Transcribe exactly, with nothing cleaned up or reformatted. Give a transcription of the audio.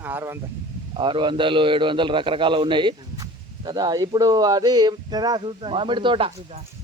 ఆరు వందలు. ఆరు వందలు, ఏడు వందలు రకరకాల ఉన్నాయి కదా. ఇప్పుడు అది మామిడి తోట.